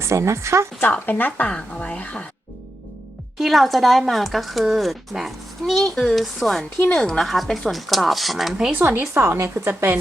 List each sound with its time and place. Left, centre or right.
0.0 s speech: right
1.0 s speech: left
1.5 s speech: centre
3.3 s speech: centre
8.7 s speech: right
9.1 s speech: right